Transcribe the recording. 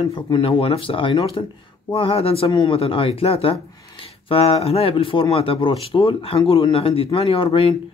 بحكم انه هو نفسه I Norton، وهذا نسموه مثلا I 3. فهنا بال format approach طول حنقولوا ان عندي 48.